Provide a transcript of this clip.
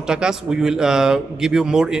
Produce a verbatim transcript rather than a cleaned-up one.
Contact us, we will uh, give you more.